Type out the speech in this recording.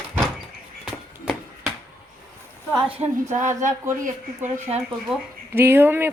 তো আসেন, যা যা করি একটু করে শেয়ার করব। গৃহ।